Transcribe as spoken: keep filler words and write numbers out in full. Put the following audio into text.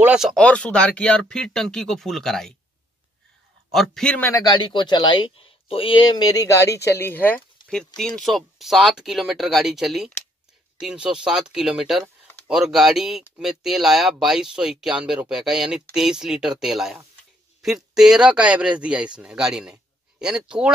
थोड़ा सा और सुधार किया और फिर टंकी को फुल कराई और फिर मैंने गाड़ी को चलाई। तो ये मेरी गाड़ी चली है फिर तीन सौ सात किलोमीटर गाड़ी चली, तीन सौ सात किलोमीटर, और गाड़ी में तेल आया बाईस सौ इक्यानवे रुपए का, यानी तेईस लीटर तेल आया। फिर तेरह का एवरेज दिया इसने गाड़ी ने, यानी थोड़ा।